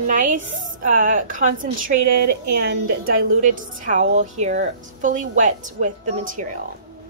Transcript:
Nice, concentrated and diluted towel here, fully wet with the material.